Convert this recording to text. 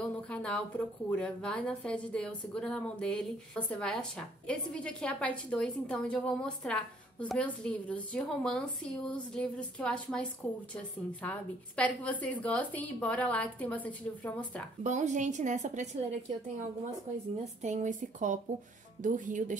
No canal, procura, vai na fé de Deus, segura na mão dele, você vai achar. Esse vídeo aqui é a parte 2, então, onde eu vou mostrar os meus livros de romance e os livros que eu acho mais cult, assim, sabe? Espero que vocês gostem e bora lá que tem bastante livro pra mostrar. Bom, gente, nessa prateleira aqui eu tenho algumas coisinhas. Tenho esse copo do Rio, deixa